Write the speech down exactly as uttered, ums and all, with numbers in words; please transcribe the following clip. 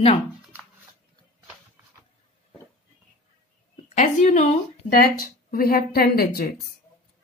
Now, as you know that we have ten digits.